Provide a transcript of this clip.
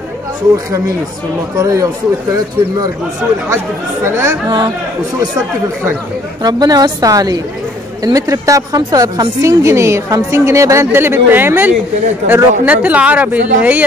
سوق الخميس في المطريه، وسوق الثلاث في المرج، وسوق الحد في السلام، وسوق السبت في الخانكة. ربنا يوسع عليك. المتر بتاعه ب 50 جنيه. 50 جنيه يا بنات. ده اللي بيتعمل الركنات العربي اللي هي.